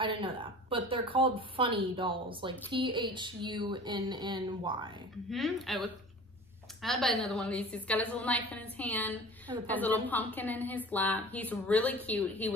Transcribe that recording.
I didn't know that. But they're called Phunny dolls, like Phunny. Mm-hmm. I would buy another one of these. He's got his little knife in his hand, his little pumpkin in his lap. He's really cute. He